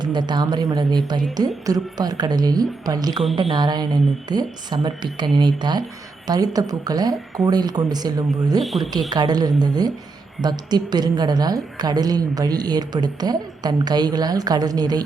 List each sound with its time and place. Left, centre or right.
0.0 s a woman's voice: centre
8.6 s speech: centre
9.0 s a woman's voice: centre